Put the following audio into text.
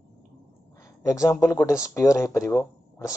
Example ଗୋଟେ sphere ହେଇପାରିବ। ଗୋଟେ।